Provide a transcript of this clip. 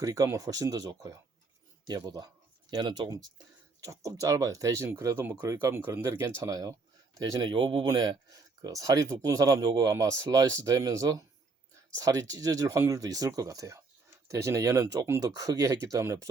그립감은 훨씬 더 좋고요. 얘보다. 얘는 조금 조금 짧아요. 대신 그래도 뭐 그립감은 그런 대로 괜찮아요. 대신에 요 부분에 그 살이 두꺼운 사람 요거 아마 슬라이스 되면서 살이 찢어질 확률도 있을 것 같아요. 대신에 얘는 조금 더 크게 했기 때문에.